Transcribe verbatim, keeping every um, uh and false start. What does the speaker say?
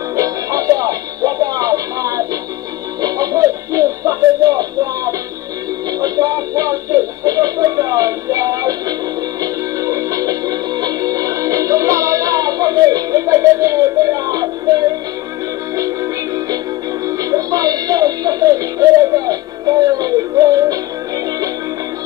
After what I've had, I put you back in your flat. I can't want you in the prison yard. The lot of my bookie is making me be a thief. It might no nothing, it isn't very clean.